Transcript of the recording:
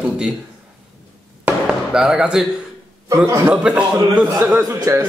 Tutti. Dai ragazzi, no, aspetta, non si sa cosa è successo.